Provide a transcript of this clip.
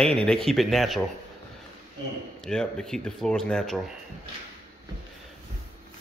Painting, they keep it natural. Yep, they keep the floors natural.